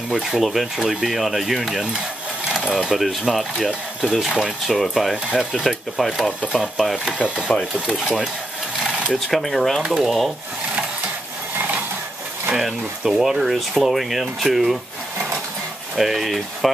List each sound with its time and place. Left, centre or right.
0.1 s speech: centre
7.5 s speech: centre
7.8 s speech: centre
9.1 s speech: centre
12.5 s speech: centre
16.0 s speech: centre